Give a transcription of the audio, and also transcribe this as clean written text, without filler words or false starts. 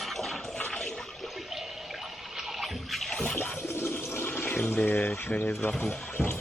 Şimdi şöyle bir bakayım.